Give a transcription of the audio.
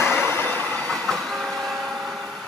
(no speech)